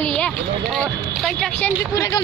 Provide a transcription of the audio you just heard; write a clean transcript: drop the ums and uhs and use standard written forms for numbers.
है और कंस्ट्रक्शन भी पूरा।